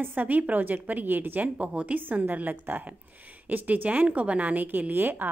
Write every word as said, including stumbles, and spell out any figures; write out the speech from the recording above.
सभी प्रोजेक्ट पर ये डिजाइन बहुत ही सुंदर लगता है। इस डिजाइन को बनाने के लिए।